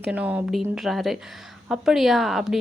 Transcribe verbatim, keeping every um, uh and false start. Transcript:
அப்படின்றாரு. அப்படியா அப்படி.